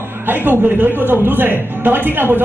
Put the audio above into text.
Hãy cùng gửi tới cô dâu chú rể, đó chính là một.